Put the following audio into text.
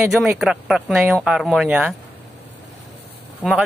Medyo may crack-crack na yung armor niya.